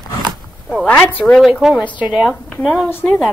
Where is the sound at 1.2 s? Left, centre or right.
Centre.